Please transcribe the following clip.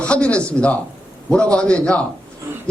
합의를 했습니다. 뭐라고 합의했냐?